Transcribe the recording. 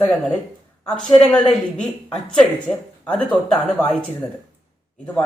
പുസ്തകങ്ങളിൽ അക്ഷരങ്ങളുടെ ലിപി അച്ചടിച്ച് അത് തൊട്ടാണ് വായിച്ചിരുന്നത്. ഇത്.